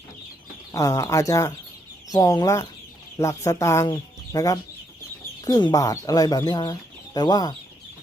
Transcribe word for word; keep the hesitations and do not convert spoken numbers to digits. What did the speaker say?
อาอาจจะ ฟองละหลักสตางค์นะครับ ครึ่งบาทอะไรแบบนี้นะแต่ว่า